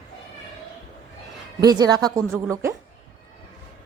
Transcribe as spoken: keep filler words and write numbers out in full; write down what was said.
ভেজে রাখা কুঁদরুগুলোকে।